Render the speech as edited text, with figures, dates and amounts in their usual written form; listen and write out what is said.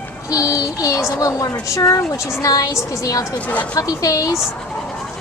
He is a little more mature, which is nice because they don't have to go through that puppy phase.